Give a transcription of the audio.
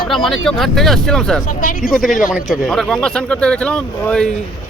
আমরা মানিকচক ঘাট থেকে আসছিলাম স্যার। কি করতে গেছিলাম মানিকচকে? আমরা গঙ্গা স্নান করতে গেছিলাম ওই।